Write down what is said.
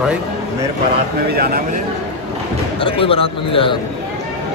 भाई मेरे बारात में भी जाना है मुझे। अरे कोई बारात में नहीं जाएगा।